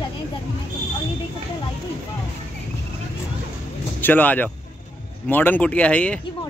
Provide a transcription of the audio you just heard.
चलो आ जाओ, मॉडर्न कुटिया है ये।